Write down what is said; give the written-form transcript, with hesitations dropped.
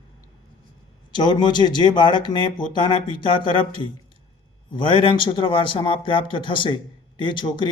14મો છે, જે બાળકને પોતાના પિતા તરફથી વાય રંગસૂત્ર વારસામાં પ્રાપ્ત થશે તે છોકરી.